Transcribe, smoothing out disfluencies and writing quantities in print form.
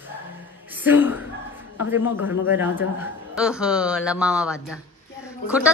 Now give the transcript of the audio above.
सो अब चाहिँ म घरमा गएर आउँछु। ओहो ल मामा भान्जा खुट्टा।